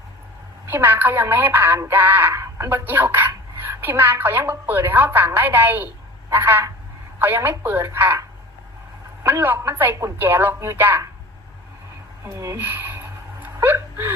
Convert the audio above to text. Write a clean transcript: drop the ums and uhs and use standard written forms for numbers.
พี่มาร์คเขายังไม่ให้ผ่านจ้า มันบ่เกี่ยวกัน พี่มาร์คเขายังบ่เปิดให้เฮาสร้างรายได้นะคะ เขายังไม่เปิดค่ะ มันล็อก มันใส่กุญแจล็อกอยู่จ้า